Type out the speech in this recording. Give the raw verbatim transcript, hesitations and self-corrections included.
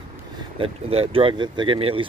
That, that drug that they gave me at least.